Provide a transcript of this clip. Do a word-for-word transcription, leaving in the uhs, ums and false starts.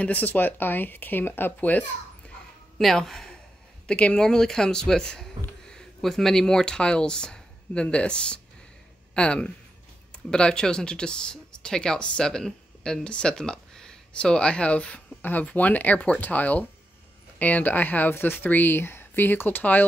And this is what I came up with. Now, the game normally comes with, with many more tiles than this, um, but I've chosen to just take out seven and set them up. So I have I have one airport tile, and I have the three vehicle tiles.